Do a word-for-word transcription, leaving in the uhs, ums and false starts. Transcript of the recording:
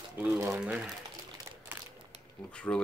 Glue on there. Looks really